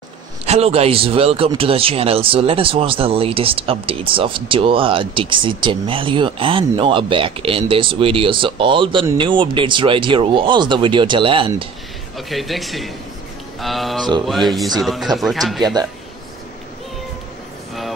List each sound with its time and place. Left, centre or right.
0.5 s speech: right
12.2 s speech: centre
15.6 s speech: centre